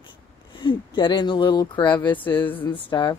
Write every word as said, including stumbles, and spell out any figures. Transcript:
Get in the little crevices and stuff.